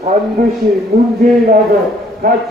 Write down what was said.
반드시 문재인하고 같이.